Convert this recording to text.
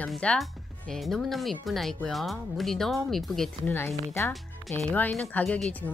염자. 예, 너무너무 이쁜 아이고요. 물이 너무 이쁘게 드는 아이입니다. 예, 이 아이는 가격이 지금